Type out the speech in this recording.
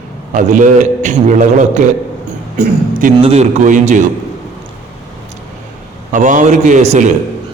അതിലെ വിളകളൊക്കെ തിന്നു തീർക്കുകയും ചെയ്തു. അപ്പോൾ ആ ഒരു കേസിൽ